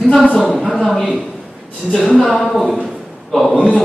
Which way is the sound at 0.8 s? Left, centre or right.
Centre.